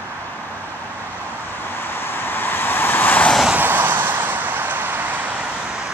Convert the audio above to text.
(no speech)